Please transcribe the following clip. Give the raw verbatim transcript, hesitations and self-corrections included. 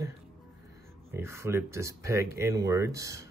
We flip this peg inwards.